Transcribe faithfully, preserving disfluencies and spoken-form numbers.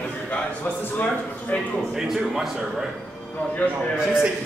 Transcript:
What's the score? Eight two. Eight two, my serve, right? No, yours. Six.